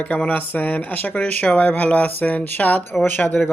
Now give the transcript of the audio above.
কেমন আছেন? আশা করি সবাই ভালো আছেন। স্বাদ ও স্বাদের।